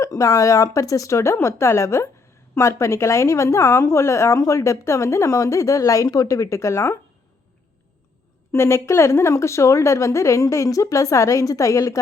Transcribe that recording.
அப்பர் செஸ்ட்டோட மொத்த அளவு மார்க் பண்ணிக்கலாம். இனி வந்து ஆம்ஹோல் டெப்த்தை வந்து நம்ம வந்து இதை லைன் போட்டு விட்டுக்கலாம். இந்த நெக்கில் இருந்து நமக்கு ஷோல்டர் வந்து 2 இன்ச்சு ப்ளஸ் அரை இன்ச்சு தையலுக்கு.